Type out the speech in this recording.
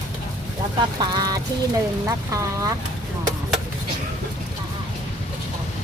แล้วก็ปลาที่หนึ่งนะคะ